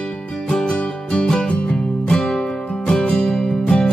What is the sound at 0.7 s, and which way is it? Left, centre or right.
Music, left.